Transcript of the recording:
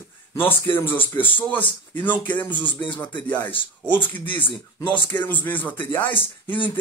nós queremos as pessoas e não queremos os bens materiais. Outros que dizem, nós queremos bens materiais e não